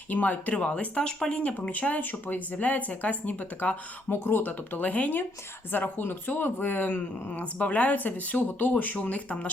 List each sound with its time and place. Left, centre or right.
0.1 s speech: left
4.1 s speech: left